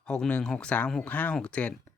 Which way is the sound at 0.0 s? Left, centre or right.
Centre.